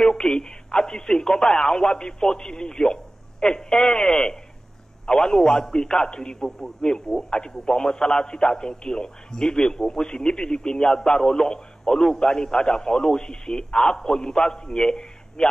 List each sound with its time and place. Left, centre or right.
0.0 s a man's voice: centre